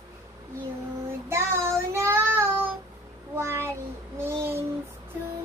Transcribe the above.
You don't know what it means to